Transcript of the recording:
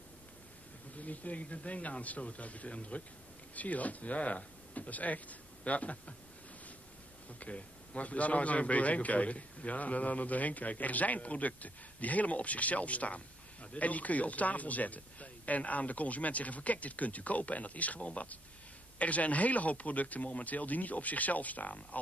Ik moet er niet tegen het ding aanstoten, heb ik de indruk. Zie je dat? Ja. Dat is echt. Ja. Oké. Mag ik daar nou eens even doorheen kijken? Ja. Als we daar nou doorheen kijken. Er zijn producten die helemaal op zichzelf staan. En die kun je op tafel zetten. En aan de consument zeggen van kijk, dit kunt u kopen en dat is gewoon wat. Er zijn een hele hoop producten momenteel die niet op zichzelf staan.